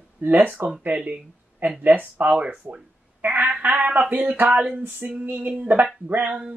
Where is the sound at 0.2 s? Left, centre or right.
Right.